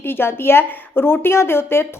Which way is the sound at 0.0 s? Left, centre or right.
Left.